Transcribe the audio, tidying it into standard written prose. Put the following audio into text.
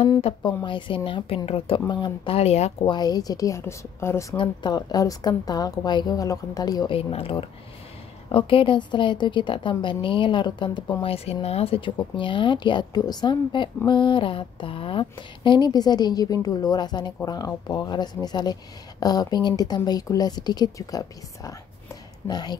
Tepung maizena ben rodok mengental ya kuah, jadi harus ngental, harus kental kuah itu. Kalau kental yo enak, lur. Oke, dan setelah itu kita tambah nih larutan tepung maizena secukupnya, diaduk sampai merata. Nah, ini bisa diincipin dulu rasanya kurang opo, karena misalnya pengen ditambahi gula sedikit juga bisa. Nah.